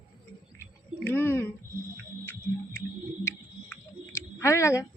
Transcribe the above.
ভালো লাগে।